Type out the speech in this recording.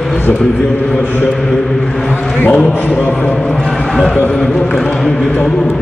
За пределы площадки малым штрафом наказан игрок команды «Металлург».